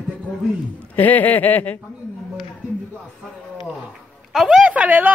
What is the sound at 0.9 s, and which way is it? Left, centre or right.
Speech, left.